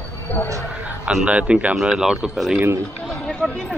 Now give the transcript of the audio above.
अंदर I think camera allowed तो करेंगे नहीं।